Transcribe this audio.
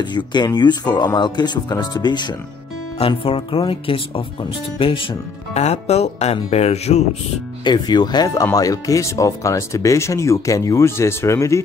You can use for a mild case of constipation. And for a chronic case of constipation, apple and pear juice. If you have a mild case of constipation, you can use this remedy.